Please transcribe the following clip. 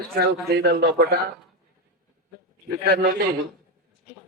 National క్రీడల లోపల ఇక్కడ నుండి.